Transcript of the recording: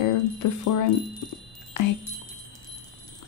Before I.